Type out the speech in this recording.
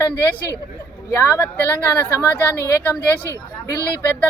చేసి యావత్ తెలంగాణ సమాజాన్ని ఏకం చేసి ఢిల్లీ పెద్దల.